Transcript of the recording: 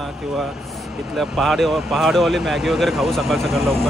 किंवा इथल्या पहाडीवाली मॅगी वगैरे खाऊ सकाळ सकाळ लवकर.